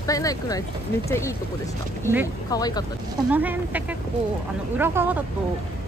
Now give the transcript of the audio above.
ったいないくらいめっちゃいいとこでした。ね。可愛かったです。この辺って結構裏側だと。